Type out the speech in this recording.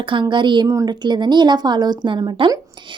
కంగారు ఏమీ ఉండట్లేదని ఇలా ఫాలో అవుతున్నాను అనమాట.